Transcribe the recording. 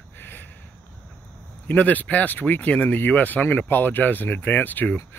You know, this past weekend in the U.S., I'm going to apologize in advance to